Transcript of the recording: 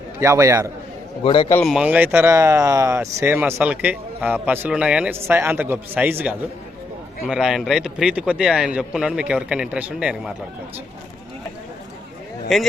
56. గుడెకల్ మంగైతర same అసలుకి పసులు ఉన్నా కానీ అంత గొప్ప సైజు కాదు. మరి ఆయన రైతు ప్రీతి కొద్దీ ఆయన చెప్పుకున్నాడు. మీకు ఎవరికైనా ఇంట్రెస్ట్ ఉంటే ఆయన మాట్లాడుకోవచ్చు. ఏం?